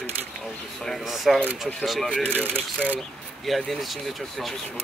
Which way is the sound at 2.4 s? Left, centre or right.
Left.